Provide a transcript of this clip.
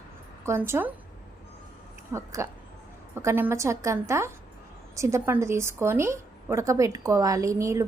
కొంచెం ఒక నిమ్మ చెక్క అంతా చింతపండు తీసుకొని ఉడకబెట్టుకోవాలి. నీళ్ళు.